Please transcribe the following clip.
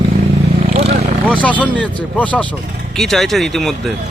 প্রশাসন নিয়েছে, প্রশাসন। কি চাইছেন ইতিমধ্যে?